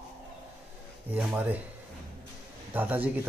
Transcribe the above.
ये हमारे दादाजी की।